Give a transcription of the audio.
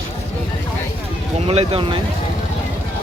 బొమ్మలు అయితే ఉన్నాయి.